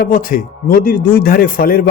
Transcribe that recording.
পথে নদীর দুই ধারে ফলের।